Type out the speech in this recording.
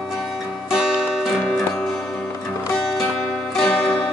(no speech)